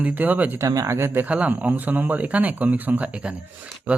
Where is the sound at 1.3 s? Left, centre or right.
Right.